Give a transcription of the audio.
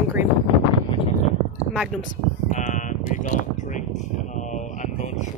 Cream. Magnums. And we got drink and lunch.